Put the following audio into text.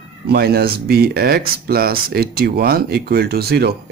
Minus bx plus 81 equal to 0।